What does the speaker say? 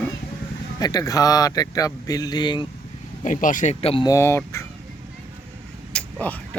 একটা ঘাট, একটা বিল্ডিং, এই পাশে একটা মঠ। এটা।